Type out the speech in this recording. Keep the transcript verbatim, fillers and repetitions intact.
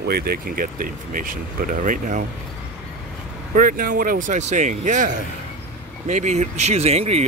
Way they can get the information. But uh, right now, right now, what was I saying? Yeah, maybe she was angry.